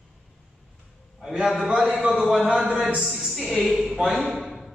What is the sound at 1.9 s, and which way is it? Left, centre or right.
Speech, right.